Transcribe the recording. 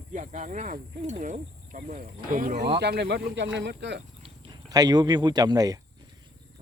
อยากกลางหน้าชื่อเหมือนจำได้หรอ ลุงจำได้หมดลุงจำได้หมดก็ ใครอยู่พี่ผู้จำได้